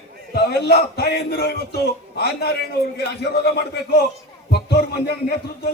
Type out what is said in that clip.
ತಾವೆಲ್ಲ ತಾಯಂದಿರು ಇವತ್ತು ಆದಿನಾರಾಯಣ ಅವರಿಗೆ ಆಶೀರ್ವಾದ ಮಾಡಬೇಕು. ಭಕ್ತವ್ರ ಮಂದಿರ ನೇತೃತ್ವದಲ್ಲಿ.